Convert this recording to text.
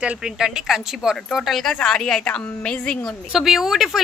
Print అండి, Kanchi border. Total గా sorry అయితే అమేజింగ్ ఉంది. So beautiful.